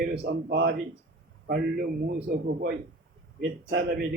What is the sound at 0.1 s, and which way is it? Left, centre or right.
A man's voice, right.